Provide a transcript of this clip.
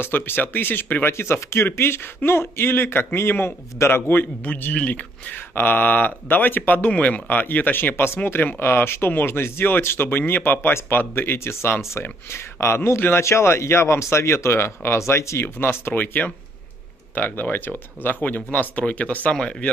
150 тысяч превратится в кирпич, ну или как минимум в дорогой будильник. Давайте подумаем, и точнее посмотрим, что можно сделать, чтобы не попасть под эти санкции. Ну, для начала я вам советую зайти в настройки. Так, давайте вот заходим в настройки. Это самое